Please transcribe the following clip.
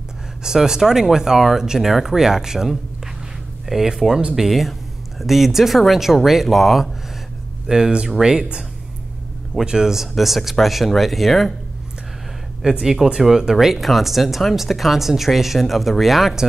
So starting with our generic reaction, A forms B, the differential rate law is rate, which is this expression right here. It's equal to the rate constant times the concentration of the reactant.